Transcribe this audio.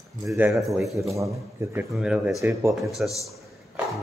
मिल जाएगा तो वही खेलूँगा मैं। क्रिकेट में मेरा वैसे भी बहुत इंटरेस्ट।